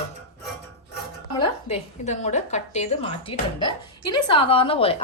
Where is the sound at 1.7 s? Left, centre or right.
Centre.